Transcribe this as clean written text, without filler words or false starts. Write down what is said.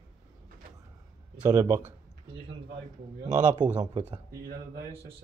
Co rybak? 52,5, ja? No na pół tą płytę. I ile dodajesz jeszcze?